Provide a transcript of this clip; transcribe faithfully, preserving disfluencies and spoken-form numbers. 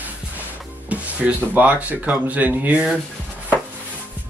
Here's the box that comes in here.